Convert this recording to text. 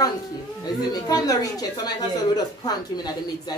Prank him. You see me? Can't reach it, so might as well we just prank him in the mix.